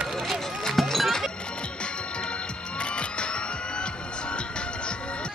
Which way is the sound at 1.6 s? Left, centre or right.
Left.